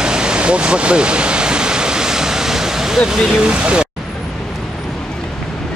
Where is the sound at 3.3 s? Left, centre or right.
Centre.